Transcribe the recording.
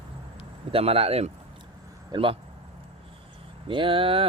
มีแต่มะระเด้ เห็นบ่ เนี่ย